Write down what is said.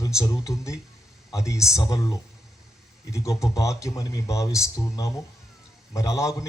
జరుగుతుంది. అది ఈ సభల్లో ఇది గొప్ప భాగ్యం అని మేము భావిస్తూ ఉన్నాము. మరి అలాగనే.